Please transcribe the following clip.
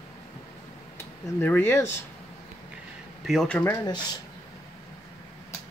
And there he is, P. Ultramarinus.